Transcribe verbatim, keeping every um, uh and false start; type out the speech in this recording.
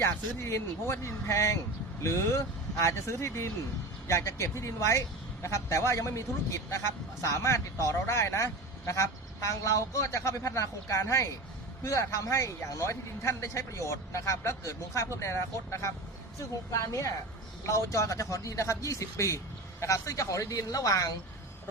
อยากซื้อที่ดิน เพราะว่าที่ดินแพง หรืออาจจะซื้อที่ดิน อยากจะเก็บที่ดินไว้นะครับ แต่ว่ายังไม่มีธุรกิจนะครับ สามารถติดต่อเราได้นะนะครับ ทางเราก็จะเข้าไปพัฒนาโครงการให้ เพื่อทำให้อย่างน้อยที่ดินท่านได้ใช้ประโยชน์นะครับ และเกิดมูลค่าเพิ่มในอนาคตนะครับ ซึ่งโครงการเนี้ยเราจอยกับเจ้าของที่ดินนะครับ ยี่สิบ ปีนะครับ ซึ่งเจ้าของที่ดินระหว่าง